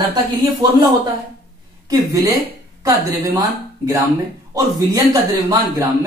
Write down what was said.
सांद्रता के लिए फॉर्मूला होता है कि विलेय का द्रव्यमान ग्राम में और विलयन का द्रव्यमान ग्राम में।